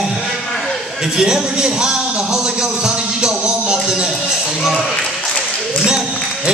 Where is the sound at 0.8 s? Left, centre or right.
Centre.